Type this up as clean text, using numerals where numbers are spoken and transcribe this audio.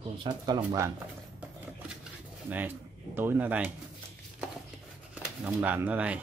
Cuốn sách có lồng đèn đây, túi nó đây, lồng đèn nó đây.